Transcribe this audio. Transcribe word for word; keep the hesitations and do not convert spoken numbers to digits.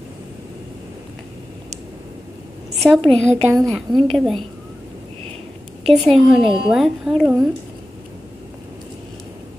Shop này hơi căng thẳng các bạn. Cái san hô này quá khó luôn á.